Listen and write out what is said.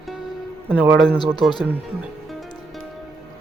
ಬನ್ನಿ, ಒಳಗಡೆ ಸ್ವಲ್ಪ ತೋರಿಸ್ತೀನಿ.